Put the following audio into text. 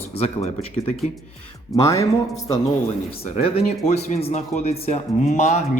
Заклепочки такі. Маємо встановлені всередині, ось він знаходиться, магніт.